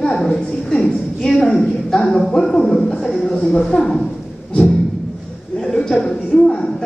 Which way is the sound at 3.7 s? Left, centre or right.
Centre.